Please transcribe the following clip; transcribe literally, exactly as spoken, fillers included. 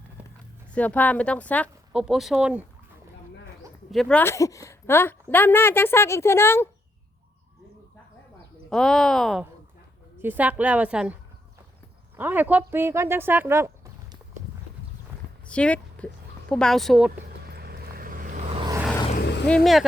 เสื้อผ้าไม่ต้องซัก อบโอโซน เรียบร้อย ฮะดำหน้าจังซักอีกเทื่อนึง โอ้ สิซักแล้วว่าสัน เอาให้ครบปีก่อนจังซักดอก ชีวิต ผู้บ่าวโสด มีเมีย